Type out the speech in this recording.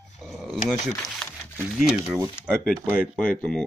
Значит, здесь же вот опять по этому.